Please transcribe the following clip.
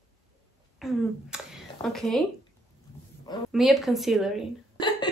Okej. Më jep concealerin.